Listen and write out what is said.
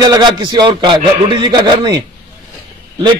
लगा किसी और का, गुड्डी जी का घर नहीं है। लेकिन।